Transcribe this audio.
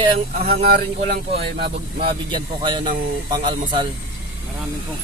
Ang hangarin ko lang po ay mabigyan po kayo ng pang-almusal. Maraming pong.